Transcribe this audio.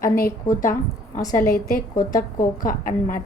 అనే కూత అసలైతే కొత్త కోక అన్నమాట.